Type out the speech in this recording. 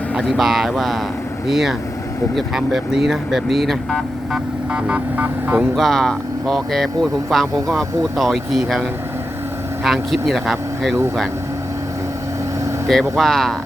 อธิบายว่าเนี่ยผมจะทำแบบนี้นะแบบนี้นะ ผมก็พอแกพูดผมฟังผมก็มาพูดต่ออีกทีครับ ทางคลิปนี่แหละครับ ให้รู้กัน แกบอกว่า